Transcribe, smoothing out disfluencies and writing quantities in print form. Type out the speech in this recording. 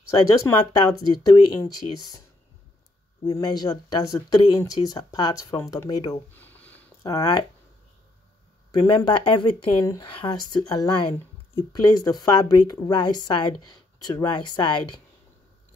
So I just marked out the 3 inches we measured. That's the 3 inches apart from the middle. All right. Remember, everything has to align. You place the fabric right side to right side.